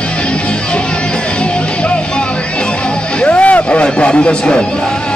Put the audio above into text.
All right, Bobby, let's go.